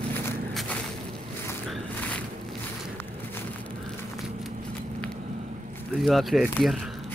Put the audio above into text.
Medio acre de tierra.